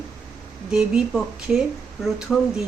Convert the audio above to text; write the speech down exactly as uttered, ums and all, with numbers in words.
দেবী পক্ষের প্রথম দিন।